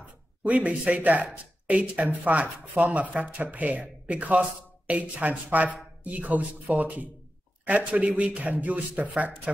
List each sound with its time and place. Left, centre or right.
0.4 s a man's voice: right